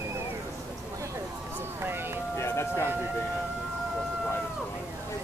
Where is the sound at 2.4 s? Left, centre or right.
Left.